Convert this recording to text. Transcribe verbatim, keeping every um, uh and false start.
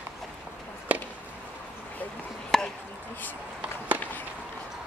Like you can.